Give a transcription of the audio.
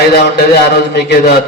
వాయిదా ఉంటుంది. ఆ రోజు మీకు ఏదో.